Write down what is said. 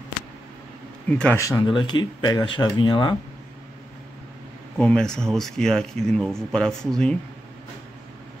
Encaixando ele aqui, pega a chavinha lá, começa a rosquear aqui de novo o parafusinho.